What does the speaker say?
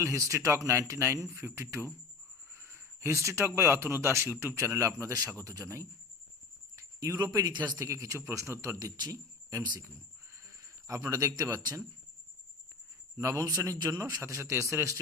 History Talk 9952, History Talk by Atanu Das YouTube চ্যানেলে আপনাদের স্বাগত জানাই। ইউরোপের ইতিহাস থেকে কিছু প্রশ্ন উত্তর দিচ্ছি, এমসিকিউ। আপনারা দেখতে পাচ্ছেন নবম শ্রেণীর জন্য, সাথে সাথে এসএলএসটি।